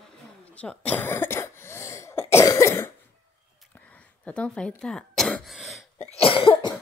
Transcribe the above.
Xov tooj faiv tag.